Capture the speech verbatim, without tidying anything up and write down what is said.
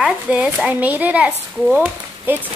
This, I made it at school. It's